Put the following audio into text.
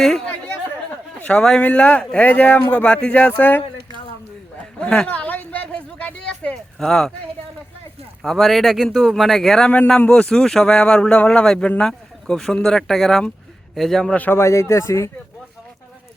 সবাই মিল্লা। এই যে আমগো ভাতিজা আছে। হ্যাঁ, আবার এটা কিন্তু মানে গ্রামের নাম বসু, সবাই আবার উল্টা পাল্টা ভাববেন না। খুব সুন্দর একটা গ্রাম। এই যে আমরা সবাই যাইতেছি।